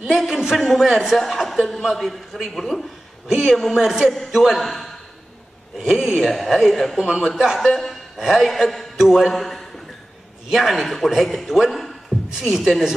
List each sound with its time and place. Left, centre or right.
0.2 s a man's voice: centre
3.7 s a man's voice: centre
5.8 s a man's voice: centre
12.1 s a sound: centre
12.4 s a man's voice: centre